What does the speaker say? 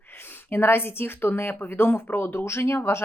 І наразі ті, хто не повідомив про одруження, вважають.